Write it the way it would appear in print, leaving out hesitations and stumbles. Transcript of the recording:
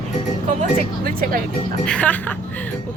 검은색 물체가 여기 있다.